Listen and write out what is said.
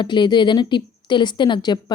లేదు. ఏదైనా టిప్ తెలిస్తే నాకు చెప్పండి.